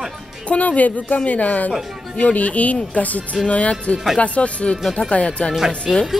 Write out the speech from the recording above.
このウェブカメラよりいい画質のやつ、画素数の高いやつあります？